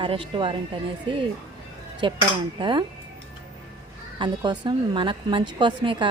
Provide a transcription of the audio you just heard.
Arrest warrant అనేసి చెప్పారంట. అందుకోసం మనకు మంచి కోసమే.